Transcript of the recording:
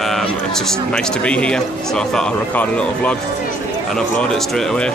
It's just nice to be here, so I thought I'd record a little vlog and upload it straight away.